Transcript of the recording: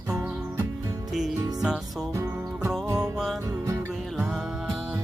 ตม ที่สะสมรอวันเวลา